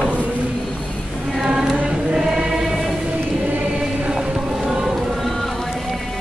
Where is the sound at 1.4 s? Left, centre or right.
Centre.